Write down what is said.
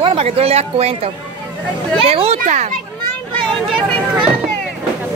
Bueno, para que tú le leas cuento. ¿Te gusta? Like mine, but in different color.